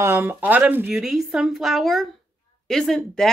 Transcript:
Autumn Beauty Sunflower. Isn't that